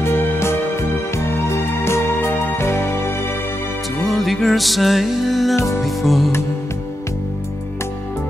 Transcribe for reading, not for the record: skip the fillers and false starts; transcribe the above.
To all the girls I loved before.